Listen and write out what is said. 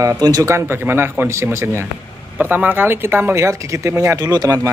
tunjukkan bagaimana kondisi mesinnya. Pertama kali kita melihat gigi timingnya dulu teman-teman.